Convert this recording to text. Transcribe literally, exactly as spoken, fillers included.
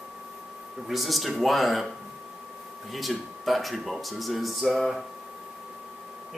Resistive wire heated battery boxes is uh,